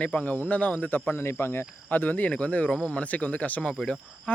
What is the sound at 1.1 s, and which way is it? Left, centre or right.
Speech, left.